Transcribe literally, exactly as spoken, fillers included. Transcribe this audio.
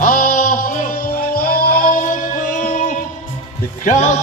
Awful wonderful because.